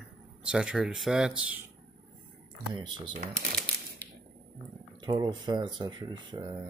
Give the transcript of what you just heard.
Saturated fats. I think it says that. Total fat, saturated fat.